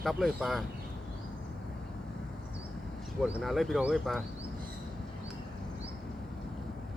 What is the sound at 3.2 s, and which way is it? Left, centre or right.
Speech, centre.